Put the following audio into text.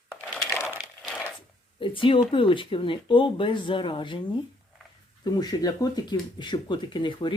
Ці опилочки, вони обеззаражені, тому що для котиків, щоб котики не хворіли.